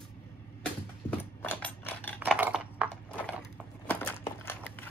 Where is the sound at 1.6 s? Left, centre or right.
Centre.